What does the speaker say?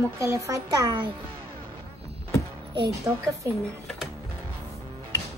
Como que le falta algo. El toque final.